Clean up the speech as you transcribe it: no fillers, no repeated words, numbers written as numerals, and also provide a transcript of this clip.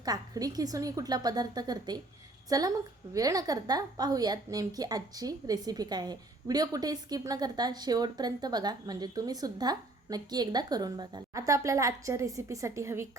काकडी खिसून ही कुठला पदार्थ करते. चला मग वेळ न करता पाहूयात नेमकी आजची रेसिपी काय आहे. व्हिडिओ कुठेही स्किप न करता शेवटपर्यंत बघा, म्हणजे तुम्ही सुद्धा नक्की एकदा करून बघाल. आता आपल्याला आजच्या रेसिपीसाठी हवी.